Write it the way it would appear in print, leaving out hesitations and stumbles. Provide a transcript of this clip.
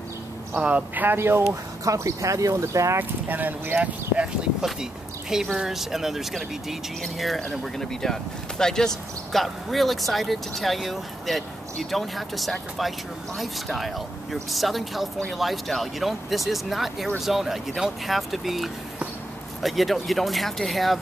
Patio, concrete patio in the back, and then we actually put the pavers, and then there's going to be DG in here, and then we're going to be done. But I just got real excited to tell you that you don't have to sacrifice your lifestyle, your Southern California lifestyle. You don't, this is not Arizona. You don't have to be, you don't have to have